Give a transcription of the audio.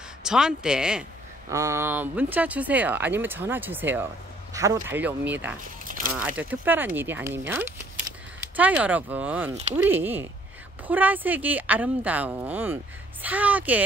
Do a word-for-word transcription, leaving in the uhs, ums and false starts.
저한테 어, 문자 주세요. 아니면 전화 주세요. 바로 달려옵니다. 어, 아주 특별한 일이 아니면. 자, 여러분, 우리 보라색이 아름다운 사계.